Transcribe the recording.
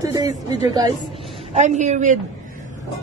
Today's video, guys, I'm here with